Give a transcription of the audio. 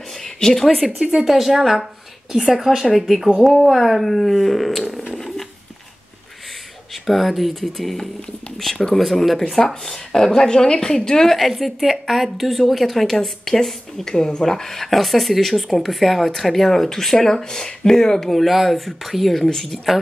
J'ai trouvé ces petites étagères là qui s'accrochent avec des gros, je sais pas, je sais pas comment ça on appelle ça. Bref, j'en ai pris deux. Elles étaient à 2,95 € pièce. Donc voilà. Alors ça, c'est des choses qu'on peut faire très bien tout seul. Hein. Mais bon, là, vu le prix, je me suis dit, hein,